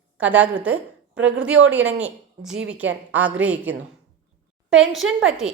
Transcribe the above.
കഥാകൃത്ത് പ്രകൃതിയോടിണങ്ങി ജീവിക്കാൻ ആഗ്രഹിക്കുന്നു. പെൻഷൻ പറ്റി.